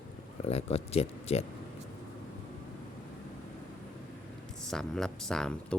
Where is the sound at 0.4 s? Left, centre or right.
Left.